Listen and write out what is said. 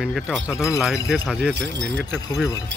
Main গেটটা অসাধারণ light দিয়ে সাজিয়েছে, মেন গেটটা খুবই বড়।